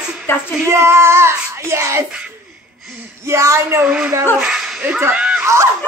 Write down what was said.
That's Jenny. Yeah, yes. Yeah, I know who that was. It's a. Oh!